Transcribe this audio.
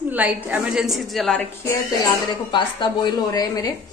Light emergency जला रखी है। तो यहाँ पे देखो पास्ता बॉईल हो रहे हैं मेरे।